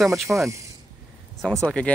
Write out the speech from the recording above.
So much fun. It's almost like a game.